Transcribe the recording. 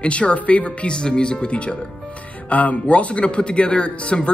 and share our favorite pieces of music with each other. We're also going to put together some